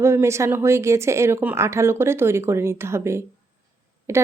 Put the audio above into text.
মেশানো হয়ে গিয়েছে, এরকম আঠালো করে তৈরি করে নিতে হবে। এটা।